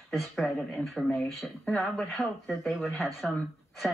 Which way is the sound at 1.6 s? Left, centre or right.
Centre.